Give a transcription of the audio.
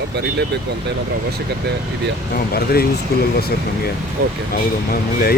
ಬರೀಲೇಬೇಕು ಅಂತ ಏನಾದರೂ ಅವಶ್ಯಕತೆ ಇದೆಯಾ? ಹಾಂ, ಬರೆದ್ರೆ ಯೂಸ್ಫುಲ್ ಅಲ್ವಾ ಸರ್ ನಮಗೆ? ಓಕೆ. ಹೌದು, ಮಾಮೂಲಿ.